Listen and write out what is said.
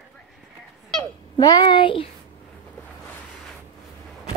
Bye.